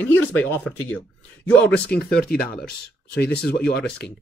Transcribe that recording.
And here's my offer to you. You are risking $30. So this is what you are risking.